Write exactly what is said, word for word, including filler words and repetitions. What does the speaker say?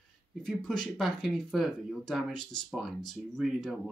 If you push it back any further, you'll damage the spine, so you really don't want